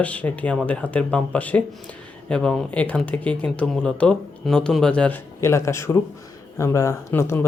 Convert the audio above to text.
এটি আমাদের হাতের বাম পাশে এবং এখান থেকেই কিন্তু মূলত নতুন বাজার এলাকা শুরু। আমরা নতুন।